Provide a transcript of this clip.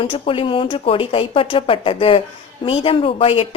1.3 கோடி கைப்பற்றப்பட்டது. மீதம் ரூபாய் 8.